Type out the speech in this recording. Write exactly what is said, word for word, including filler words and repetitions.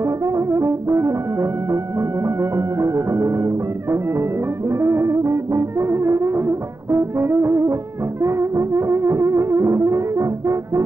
(no speech)